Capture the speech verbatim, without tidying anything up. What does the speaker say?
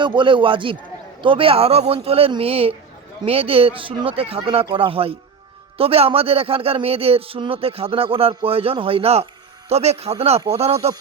বলে ওয়াজিব। তবে আরব অঞ্চলের মেয়ে মেয়েদের সুন্নতে খাতনা করা হয়। তবে আমাদের এখানকার মেয়েদের সুন্নতে খাতনা করার প্রয়োজন হয় না। তবে খাতনা প্রধানত।